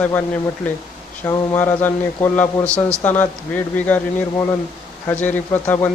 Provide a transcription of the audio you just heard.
साहेबांनी म्हटले. शाहू महाराजांनी कोल्हापूर संस्थानात वेठबिगारी निर्मूलन, हजेरी प्रथा बंदी.